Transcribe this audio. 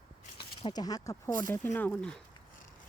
เขาจะหักข้าวโพดเด้อพี่น้องนะ